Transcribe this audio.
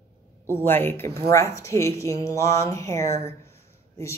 Like breathtaking long hair, these